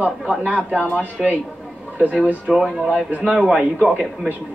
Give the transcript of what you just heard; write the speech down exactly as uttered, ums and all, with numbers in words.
Got, got nabbed down my street because he was drawing all over. There's no way, you've got to get permission.